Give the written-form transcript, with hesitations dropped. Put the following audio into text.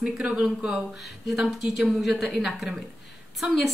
Mikrovlnkou, takže tam to dítě můžete i nakrmit. Co mě